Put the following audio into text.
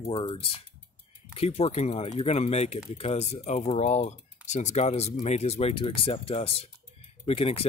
Words. Keep working on it. You're going to make it, because overall, since God has made his way to accept us, we can accept.